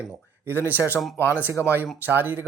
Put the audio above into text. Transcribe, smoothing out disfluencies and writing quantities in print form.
ഇതിനുശേഷം മാനസികമായും ശാരീരിക.